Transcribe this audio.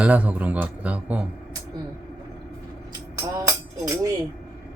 말라서 그런 것 같기도 하고. 응. 아, 또 오이.